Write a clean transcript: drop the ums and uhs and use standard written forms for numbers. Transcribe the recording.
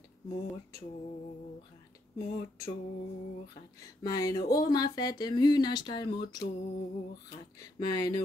Motorrad, Motorrad. Meine Oma fährt im Hühnerstall Motorrad. Meine